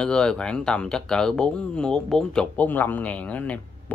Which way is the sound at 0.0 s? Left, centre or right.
Centre.